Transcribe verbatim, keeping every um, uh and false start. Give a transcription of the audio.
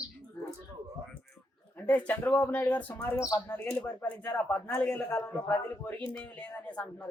అంటే చంద్రబాబు నాయుడు గారు సుమారుగా పద్నాలుగేళ్లు పరిపాలించారు. ఆ పద్నాలుగేళ్ల కాలంలో ప్రజలకు ఒరిగిందేమీ లేదనేసి అంటున్నారు.